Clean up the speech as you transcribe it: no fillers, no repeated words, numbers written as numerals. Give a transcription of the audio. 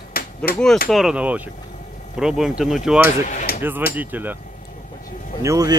В другую сторону, Вовчик. Пробуем тянуть УАЗик без водителя. Не уверен.